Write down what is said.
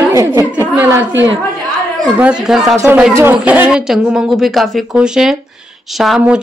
अजीब सी स्मेल आती है। तो बस घर साफ सफाई भी हो गया है, चंगू मंगू भी काफ़ी खुश है। शाम हो।